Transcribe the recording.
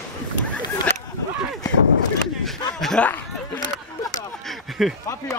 Papi.